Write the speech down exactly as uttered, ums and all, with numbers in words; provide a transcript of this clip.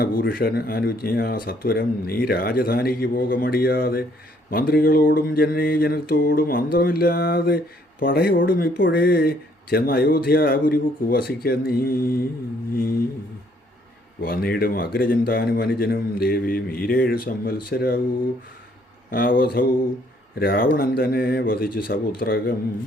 പുരുഷൻ അനുജ്ഞയാ സത്വരം നീ രാജധാനിക്ക് പോകമടിയാതെ മന്ത്രികളോടും ജനനീ ജനത്തോടും അന്തമില്ലാതെ പടയോടും ഇപ്പോഴേ ചെന്ന് അയോധ്യാപുരിപുക്കു വസിക്ക നീ. വന്നിടും അഗ്രജൻ താനും അനുജനും ദേവിയും ഈരേഴ് സംവത്സരവു ആവധൗ രാവണൻ തന്നെ വധിച്ചു സപുത്രകം.